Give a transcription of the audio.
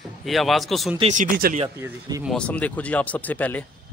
ये आवाज़ को सुनते ही सीधी चली आती है जी। ये मौसम देखो जी आप सबसे पहले।